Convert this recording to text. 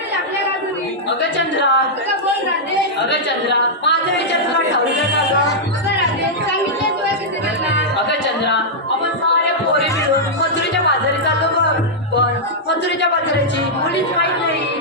आपल्या घरी. अगं चंद्रा. अगं बोल राधे. अगं चंद्रा, माझा विचार तुला ठाऊक आहे का गं? अगं राधे, सांगितल्याशिवाय कसे करणार? अगं चंद्रा, आपण सारे पोरे मिळून मथुरेच्या बाजारी चाललो बघ, पण मथुरेच्या बाजाराची मुलीच माहित नाही.